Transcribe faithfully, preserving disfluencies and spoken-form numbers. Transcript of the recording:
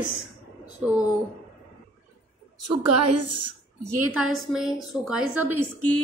सो so guys ये था इसमें। सो गाइस अब इसकी।